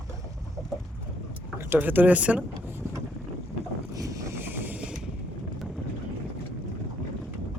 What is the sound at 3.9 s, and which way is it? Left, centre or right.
Boat, right.